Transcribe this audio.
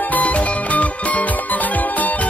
(no speech)